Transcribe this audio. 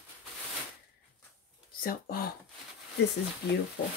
So, oh, this is beautiful.